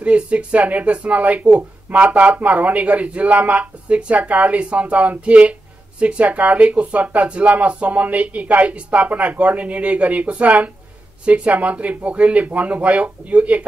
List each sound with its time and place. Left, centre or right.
0.0 s speech: centre